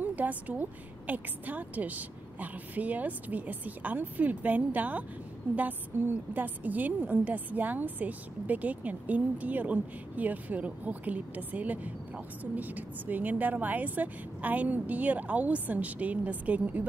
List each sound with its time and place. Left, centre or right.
0.0 s a woman's voice: right